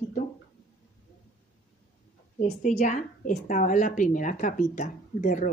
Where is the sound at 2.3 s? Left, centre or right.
Left.